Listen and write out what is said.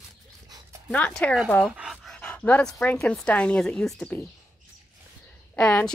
Not terrible. Not as Frankensteiny as it used to be. And she